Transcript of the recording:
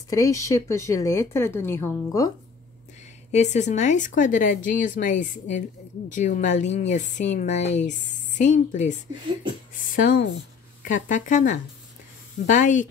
Três tipos de letra do Nihongo. Esses mais quadradinhos, mais de uma linha assim, mais simples, são katakana. Bai.